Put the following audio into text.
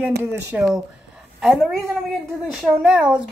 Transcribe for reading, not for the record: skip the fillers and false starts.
Into the show. And the reason I'm getting to the show now is